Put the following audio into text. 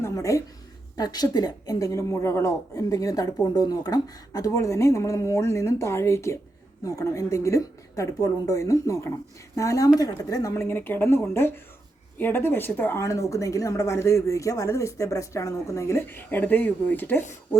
നമ്മുടെ കക്ഷത്തിൽ എന്തെങ്കിലും മുഴകളോ എന്തെങ്കിലും തടുപ്പുണ്ടോ എന്ന് നോക്കണം. അതുപോലെ തന്നെ നമ്മൾ മുകളിൽ നിന്നും താഴേക്ക് നോക്കണം, എന്തെങ്കിലും തടുപ്പുകളുണ്ടോ എന്നും നോക്കണം. നാലാമത്തെ ഘട്ടത്തിൽ നമ്മളിങ്ങനെ കിടന്നുകൊണ്ട് ഇടതുവശത്ത് ആണ് നോക്കുന്നതെങ്കിൽ നമ്മുടെ വലത് കൈ ഉപയോഗിക്കുക. വലതുവശത്തെ ബ്രസ്റ്റാണ് നോക്കുന്നതെങ്കിൽ ഇടത് കൈ ഉപയോഗിച്ചിട്ട്.